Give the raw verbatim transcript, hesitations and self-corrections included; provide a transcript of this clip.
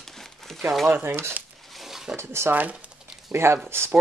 We've got a lot of things. Put that to the side. We have Sport.